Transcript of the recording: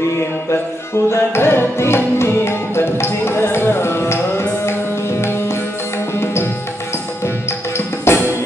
ಉದಗದಿಂತ.